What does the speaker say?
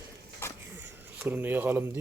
Fırını yakalım diye.